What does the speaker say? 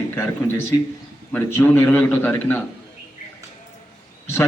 కార్యక్రమం చేసి మరి జూన్ 21వ తారీఖున.